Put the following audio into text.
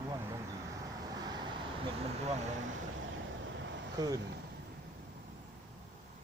ร่วงลงอีก เม็ดมันร่วงลง คลื่น